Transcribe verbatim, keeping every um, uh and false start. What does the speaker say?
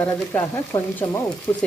வரதுக்காக கொஞ்சமாக உப்பு.